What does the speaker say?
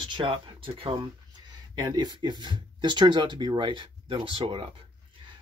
Chap to come, and if this turns out to be right, then I'll sew it up.